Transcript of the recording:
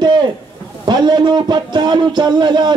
పల్లెలు పట్టాలు చల్లగా.